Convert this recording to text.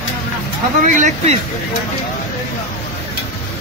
কত leg piece?